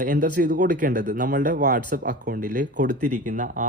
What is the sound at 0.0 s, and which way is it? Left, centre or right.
Speech, right.